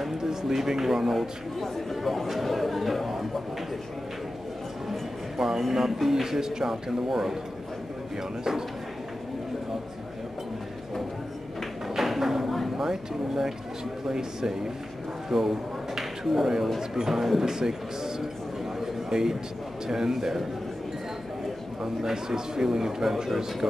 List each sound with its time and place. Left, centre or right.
0.2 s a man's voice: centre
1.6 s speech: centre
5.7 s speech: centre
11.9 s flamenco: centre
12.6 s a sound: centre
14.0 s speech: centre
16.0 s a sound: centre
17.1 s speech: centre
18.8 s a sound: centre
19.9 s speech: centre
22.0 s speech: centre